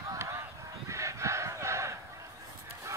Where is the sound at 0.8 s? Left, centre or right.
Right.